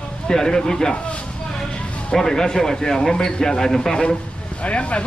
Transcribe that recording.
这你欲几只？我袂较俗的，这人我买一只来200块咯。来200。